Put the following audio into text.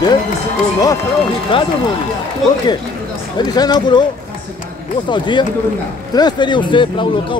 O nosso é o Ricardo Nunes. Por quê? Ele já inaugurou o Hospital Dia, transferiu o C para o local.